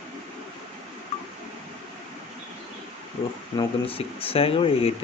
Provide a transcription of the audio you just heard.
ഓ, നമുക്കൊന്ന് സിക്സ് ആഗ് വഴി കയറ്റി.